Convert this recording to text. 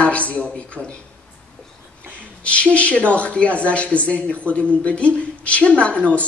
ارزیابی کنیم، چه شناختی ازش به ذهن خودمون بدیم، چه معنا.